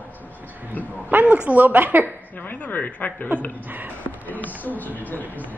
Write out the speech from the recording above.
Mine looks a little better. Yeah, mine's not very attractive, is it? It is sort of idyllic, isn't it?